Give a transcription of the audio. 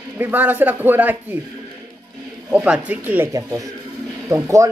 Μη βάρασε ένα κοράκι. Όπα, τσίκι λέει κι αυτός. Τον κόλλ.